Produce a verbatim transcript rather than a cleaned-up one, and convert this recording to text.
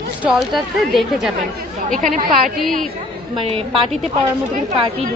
স্টলটাতে দেখে যাবেন। এখানে পার্টি, মানে পার্টিতে পরার মতো কিন্তু পার্টি।